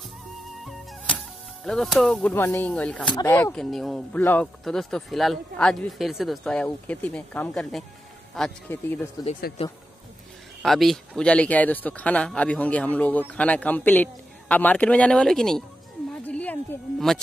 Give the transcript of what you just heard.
Hello दोस्तों, good morning, welcome back new blog. तो दोस्तों फिलहाल आज भी फिर से दोस्तों आया हूँ खेती में काम करने। आज खेती की दोस्तों देख सकते हो, अभी पूजा लेके आए दोस्तों खाना। अभी होंगे हम लोग खाना कंप्लीट। आप मार्केट में जाने वाले हो कि नहीं? मछली।